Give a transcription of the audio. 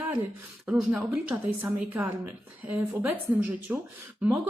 Różne oblicza tej samej karmy. W obecnym życiu mogą